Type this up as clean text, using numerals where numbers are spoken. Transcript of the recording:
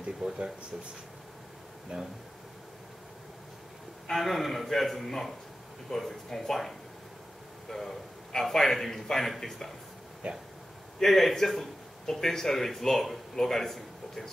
Antivortex that's known? No, there's not, because it's confined. Finite, you mean finite distance. Yeah. Yeah, it's just potential is logarithmic potential.